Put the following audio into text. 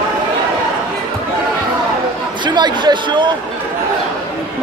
Trzymaj, Grzesiu!